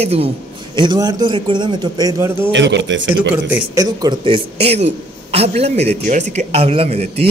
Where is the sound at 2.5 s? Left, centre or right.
Right.